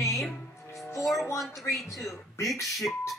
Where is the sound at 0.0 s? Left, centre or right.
Centre.